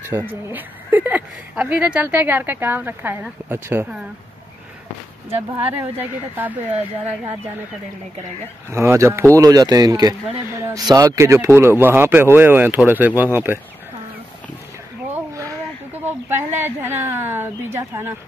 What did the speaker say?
अच्छा जी। अभी तो चलते हैं, घर का काम रखा है ना। अच्छा। हाँ, जब बाहर हो जाएगी तो तब जरा घर जाने का दिल नहीं करेगा। हाँ, जब फूल हो जाते हैं इनके। हाँ, बड़े बड़े साग के जो फूल वहाँ पे हुए हुए हैं थोड़े से वहाँ पे। हाँ, वो हुए हुए हैं क्योंकि वो पहले जो है ना बीजा था ना।